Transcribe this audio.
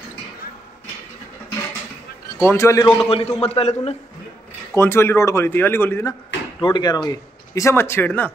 कौन सी वाली रोड खोली तू मत पहले, तूने कौन सी वाली रोड खोली थी? ये वाली खोली थी ना, रोड कह रहा हूँ ये, इसे मत छेड़ना।